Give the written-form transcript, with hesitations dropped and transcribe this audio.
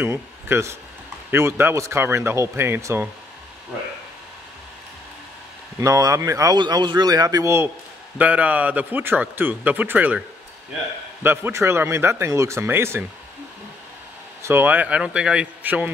Because that was covering the whole paint, so. Right. No, I mean, I was really happy. Well, that the food truck too, the food trailer. Yeah. That food trailer, I mean, that thing looks amazing. So I don't think I've shown.